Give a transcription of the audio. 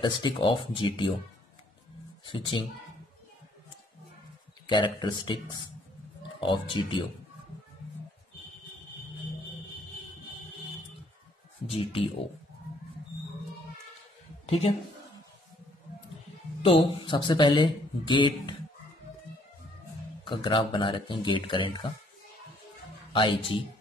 Characteristic of GTO, switching characteristics of GTO, GTO। ठीक है, तो सबसे पहले गेट का ग्राफ बना लेते हैं, गेट करंट का IG।